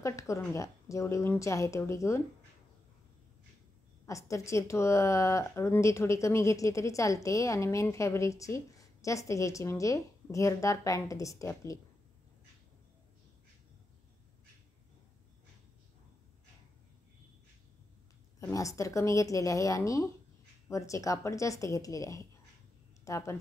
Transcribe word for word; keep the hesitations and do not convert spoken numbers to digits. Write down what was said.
Cut करून घ्या, जेवढी उंची आहे तेवढी घेऊन. अस्तरची थो रुंदी थोडी कमी घेतली तरी चालते आणि मेन फॅब्रिकची जास्त घ्यायची, म्हणजे घेरदार पॅन्ट दिसते आपली. मी अस्तर कमी घेतलेले आहे आणि वरचे कापड जास्त घेतलेले आहे. तर आपण.